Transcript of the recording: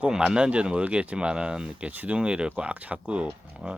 꼭 맞는지는 모르겠지만은 이렇게 주둥이를 꽉 잡고.